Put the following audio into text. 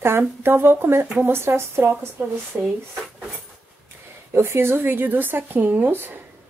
Tá? Então, vou mostrar as trocas pra vocês. Eu fiz o vídeo dos saquinhos.